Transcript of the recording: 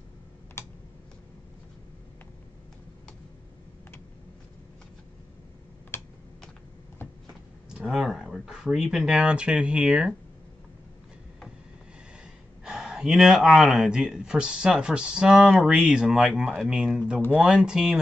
All right, we're creeping down through here. You know, I don't know. For some reason, like, I mean, the one team